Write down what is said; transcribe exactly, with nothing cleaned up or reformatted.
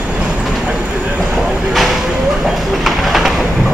I can do that. I'll be.